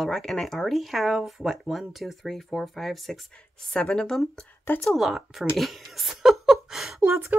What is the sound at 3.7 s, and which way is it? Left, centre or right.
Speech, centre.